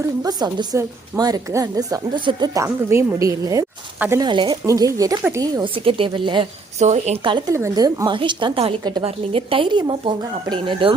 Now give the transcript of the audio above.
ரொம்ப சந்தோஷமா இருக்கு. அந்த சந்தோஷத்தை தாங்கவே முடியல. அதனால நீங்க எதை பத்தியும் யோசிக்க தேவையில்ல. ஸோ என் கழுத்துல வந்து மகேஷ் தான் தாலி கட்டுவார், நீங்க தைரியமா போங்க அப்படின்னதும்.